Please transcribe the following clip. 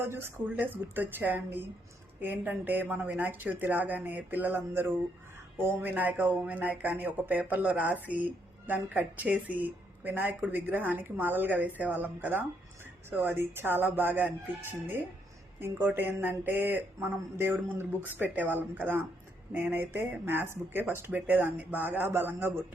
రోజు school days గుర్తొచ్చాయండి. ఏంటంటే మనం వినాయక చవితి రాగానే పిల్లలందరూ ఓం వినాయక ఓం వినాయక అని ఒక పేపర్లో రాసి దాన్ని కట్ చేసి వినాయకుడి విగ్రహానికి మాలలుగా వేసేవాళ్ళం కదా. సో అది చాలా బాగా అనిపించింది. ఇంకోటి ఏంటంటే మనం దేవుడి ముందు బుక్స్ పెట్టేవాళ్ళం కదా. నేనైతే మ్యాథ్స్ బుక్కే ఫస్ట్ పెట్టేదాన్ని, బాగా బలంగా బొట్టు.